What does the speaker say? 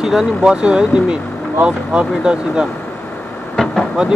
सित नि बस्यौ है तिमी अपरेटरसित। कति।